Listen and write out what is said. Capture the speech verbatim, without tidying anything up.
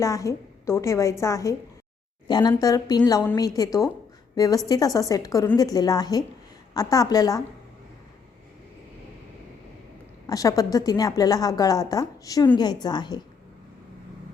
आहे तो ठेवायचा आहे. त्यानंतर पिन लावून मी इथे तो व्यवस्थित असा सेट करून घेतलेला आहे. आता आपल्याला अशा पद्धतीने आपल्याला हा गळा आता शिवून घ्यायचा आहे.